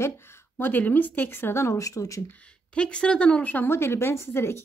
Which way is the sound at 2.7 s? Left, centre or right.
Centre.